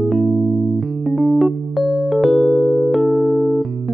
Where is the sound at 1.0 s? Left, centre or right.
Centre.